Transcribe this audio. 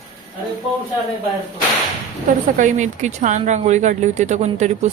अरे पाऊस आलाय बाहेर तो. तर सकाळी मी इतकी छान रांगोळी काढली होती, तर कोणतरी.